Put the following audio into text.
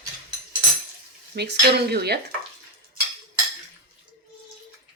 Mix करून घेऊयात.